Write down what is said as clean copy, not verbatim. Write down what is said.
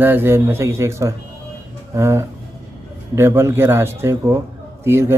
ज़ैल में से किसी एक ड्रिबल के रास्ते को तीर के।